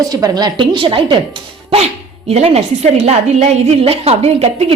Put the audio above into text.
யோசிச்சு பாருங்களேன், டென்ஷன் ஆயிட்டு இதெல்லாம் என்ன சிசர் இல்ல, அது இல்ல, இது இல்ல அப்படின்னு கத்திக்கிட்டு.